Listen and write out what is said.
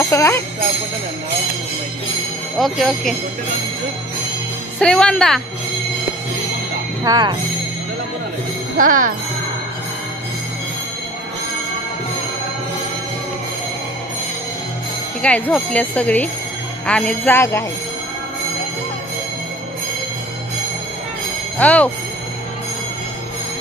असं ना? Okay okay. Shrigonda. हा हा. ठीक आहे, झोपले सगळी, आम्ही जाग आहे. औ.